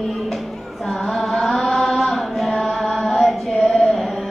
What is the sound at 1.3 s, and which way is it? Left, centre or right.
Chant, centre.